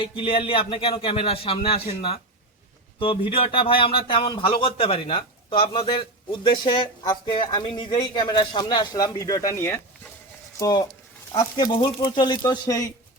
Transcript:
Clearly আপনি কেন ক্যামেরার সামনে আসেন না? তো ভিডিওটা ভাই আমরা তেমন ভালো করতে পারি না, তো আপনাদের উদ্দেশ্যে আজকে আমি নিজেই ক্যামেরার সামনে আসলাম ভিডিওটা নিয়ে। তো আজকে বহুল প্রচলিত সেই